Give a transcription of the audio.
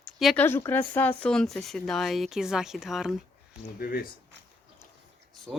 Я кажу, краса, сонце сідає, який захід гарний. Ну дивись.